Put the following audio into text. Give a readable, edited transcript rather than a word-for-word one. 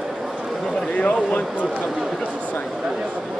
They all want to come in to sign.